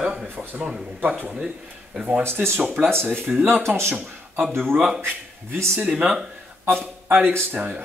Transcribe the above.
Mais forcément, elles ne vont pas tourner, elles vont rester sur place avec l'intention, hop, de vouloir visser les mains, hop, à l'extérieur.